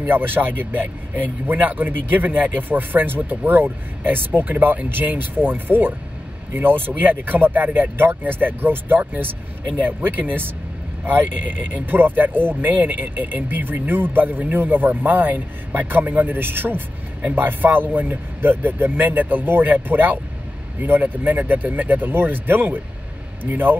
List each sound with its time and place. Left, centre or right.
0.0 s speech: right